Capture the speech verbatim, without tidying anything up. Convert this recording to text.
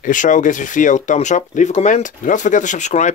If so, give this video a thumbs up, leave a comment, do not forget to subscribe.